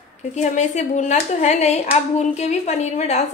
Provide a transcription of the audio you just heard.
क्योंकि हमें इसे भूनना तो है नहीं, आप भून के भी पनीर में डाल।